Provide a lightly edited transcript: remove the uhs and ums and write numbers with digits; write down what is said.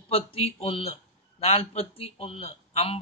31, 41, 50.